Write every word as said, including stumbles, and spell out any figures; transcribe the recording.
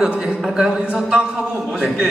어떻게 할까요? 인사 딱 하고 멋있게.